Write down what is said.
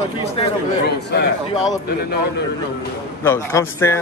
Keep standing over there. You all up in the No, come stand.